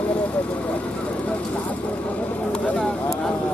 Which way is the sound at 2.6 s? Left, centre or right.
Left.